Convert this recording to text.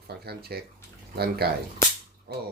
ฟังก์ชันเช็คลั่นไกโอ้